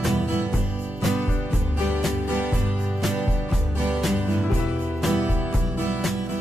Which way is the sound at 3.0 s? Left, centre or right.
Centre.